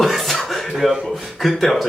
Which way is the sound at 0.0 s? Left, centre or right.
Centre.